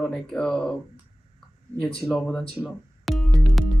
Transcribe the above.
অনেক ইয়ে ছিল, অবদান ছিল।